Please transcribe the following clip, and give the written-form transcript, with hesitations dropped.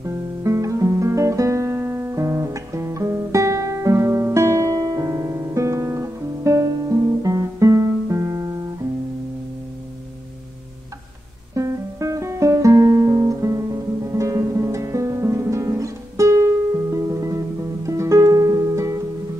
(no speech)